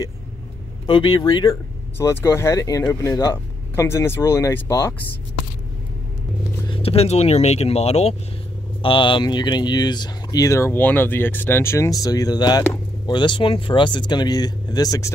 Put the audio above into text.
OBReader. So let's go ahead and open it up. Comes in this really nice box. Depends on your make and model. You're gonna use either one of the extensions, so either that or this one. For us, it's gonna be this extension.